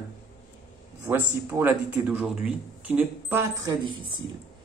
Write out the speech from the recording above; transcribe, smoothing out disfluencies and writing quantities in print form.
Voici pour la dictée d'aujourd'hui, qui n'est pas très difficile.